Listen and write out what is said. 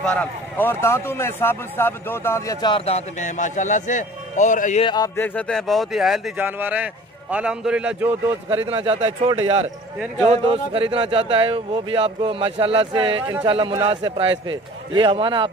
और दांतों में सब सब दो दांत या चार दांत में है माशाल्लाह से। और ये आप देख सकते हैं बहुत ही हेल्दी जानवर हैं अल्हम्दुलिल्लाह। जो दोस्त खरीदना चाहता है, छोड़ यार, जो दोस्त खरीदना चाहता है वो भी आपको माशाल्लाह से इंशाल्लाह मुनासिब प्राइस पे। ये हवाना आप।